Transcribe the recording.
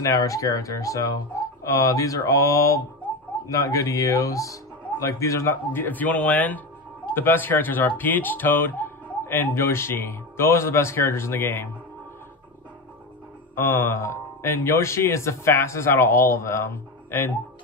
An average character, so these are all not good to use. Like, these are not, if you want to win, the best characters are Peach, Toad, and Yoshi. Those are the best characters in the game. And Yoshi is the fastest out of all of them. And